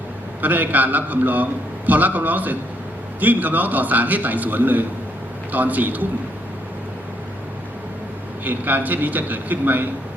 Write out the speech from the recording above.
พนักงานอัยการรับคำร้อง พอรับคำร้องเสร็จ ยื่นคำร้องต่อศาลให้ไต่สวนเลย ตอน4 ทุ่ม เหตุการณ์เช่นนี้จะเกิดขึ้นไหม?